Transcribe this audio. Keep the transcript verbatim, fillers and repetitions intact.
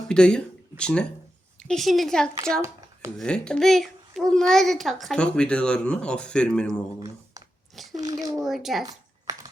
Vidayı içine. İşini takacağım. Evet. Bir bunları da takalım. Tak vidalarını. Aferin benim oğluma. Şimdi vuracağız.